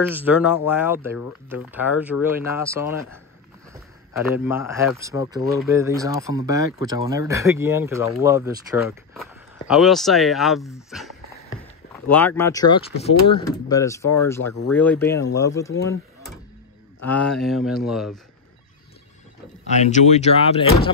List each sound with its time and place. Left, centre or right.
0.1 s speech: centre
17.0 s speech: centre
19.7 s speech: left